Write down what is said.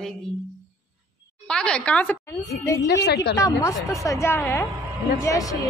पागल कहाँ से लेफ्ट साइड कितना मस्त सजा है। जय श्री।